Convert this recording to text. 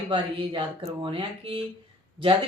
واری ایہہ یاد کرواؤندے آ کہ جد